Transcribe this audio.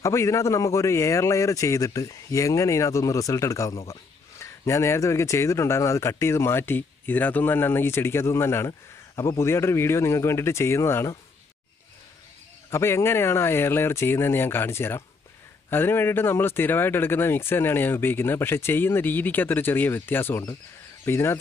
അപ്പോൾ ഇതിനകത്ത് നമുക്കൊരു എയർ ലെയർ ചെയ്തിട്ട് എങ്ങനെ ഇതിനകത്തൊന്ന് റിസൾട്ട് എടുക്കാമെന്ന് നോക്കാം. ഞാൻ നേരത്തെ ഒരിക്കൽ ചെയ്തിട്ടുണ്ടായിരുന്നു, അത് കട്ട് ചെയ്ത് മാറ്റി ഇതിനകത്തുനിന്ന് തന്നെയാണ്, ഈ ചെടിക്കകത്തുനിന്ന് തന്നെയാണ്. അപ്പോൾ പുതിയതായിട്ടൊരു വീഡിയോ നിങ്ങൾക്ക് വേണ്ടിയിട്ട് ചെയ്യുന്നതാണ്. അപ്പോൾ എങ്ങനെയാണ് ആ എയർ ലെയർ ചെയ്യുന്നതെന്ന് ഞാൻ കാണിച്ചു തരാം. അതിന് വേണ്ടിയിട്ട് നമ്മൾ സ്ഥിരമായിട്ട് എടുക്കുന്ന മിക്സ് തന്നെയാണ് ഞാൻ ഉപയോഗിക്കുന്നത്. പക്ഷേ ചെയ്യുന്ന രീതിക്കകത്തൊരു ചെറിയ വ്യത്യാസമുണ്ട്. അപ്പോൾ ഇതിനകത്ത്